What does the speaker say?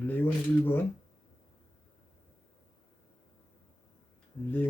릴레이 1 1번, 릴레이.